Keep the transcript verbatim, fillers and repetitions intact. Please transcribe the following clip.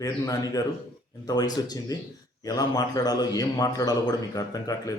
పేర్ని నాని గారు, ఎంత వయసు వచ్చింది, ఎలా మాట్లాడాలో ఏం మాట్లాడాలో కూడా మీకు అర్థం కావట్లేదు.